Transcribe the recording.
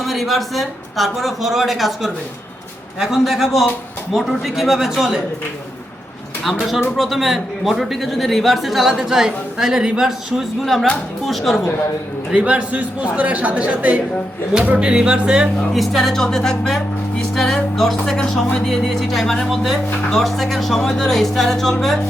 রিভার্সে, তারপরে ফরওয়ার্ডে কাজ করবে। এখন দেখাবো মোটরটি কিভাবে চলে। আমরা সর্বপ্রথমে মোটরটিকে যদি রিভার্সে চালাতে চাই, তাহলে রিভার্স সুইচগুলো আমরা পুশ করব। Reverse switch push করার সাথে সাথেই মোটরটি রিভার্সে স্টারে চলতে থাকবে। স্টারে 10 সেকেন্ড সময় দিয়ে দিয়েছি টাইমারের মধ্যে, 10 সেকেন্ড সময় ধরে স্টারে চলবে।